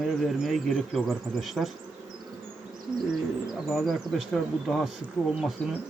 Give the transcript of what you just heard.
Vermeye gerek yok arkadaşlar. Bazı arkadaşlar bu daha sıkı olmasını